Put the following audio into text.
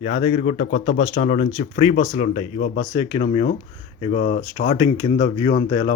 యాదగిరిగుట్ట కొత్త బస్ స్టాండ్లో నుంచి ఫ్రీ బస్సులు ఉంటాయి. ఇగో బస్సు ఎక్కినాం మేము. ఇగో స్టార్టింగ్ కింద వ్యూ అంతా ఎలా.